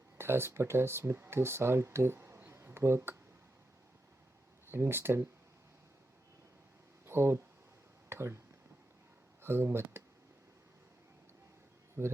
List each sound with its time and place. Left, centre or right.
0.2 s speech: right
2.5 s a sound: right
4.7 s speech: right
7.0 s speech: right
9.4 s speech: right
12.0 s speech: right